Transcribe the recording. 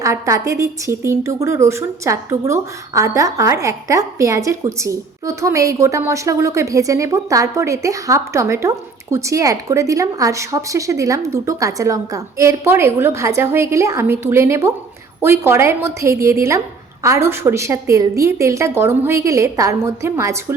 আর তাতে দিচ্ছি 3 টুকরো রসুন, 4 টুকরো আদা আর একটা পেঁয়াজের কুচি। প্রথমে এই গোটা মশলাগুলোকে ভেজে নেব, তারপর এতে হাফ টমেটো কুচিয়ে অ্যাড করে দিলাম আর সব শেষে দিলাম দুটো কাঁচা লঙ্কা। এরপর এগুলো ভাজা হয়ে গেলে আমি তুলে নেব। ওই কড়াইয়ের মধ্যেই দিয়ে দিলাম আরও সরিষার তেল। দিয়ে তেলটা গরম হয়ে গেলে তার মধ্যে মাছগুলো